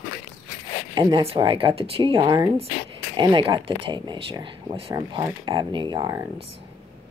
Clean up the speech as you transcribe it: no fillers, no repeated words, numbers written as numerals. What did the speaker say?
And that's where I got the two yarns, and I got the tape measure, was from Park Avenue Yarns.